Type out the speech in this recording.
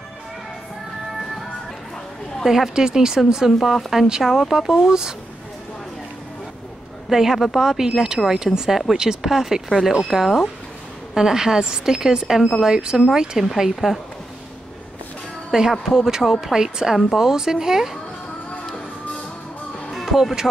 They have Disney Tsum Tsum bath and shower bubbles. They have a Barbie letter writing set, which is perfect for a little girl, and it has stickers, envelopes and writing paper. They have Paw Patrol plates and bowls in here. Paw Patrol